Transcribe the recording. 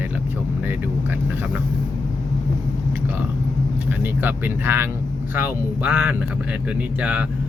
ได้รับชมได้ดูกันนะครับเนาะ ก็ อันนี้ก็เป็นทางเข้าหมู่บ้านนะครับไอ้ตัวนี้จะ